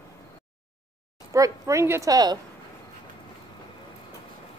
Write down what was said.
Brooke, bring your toe.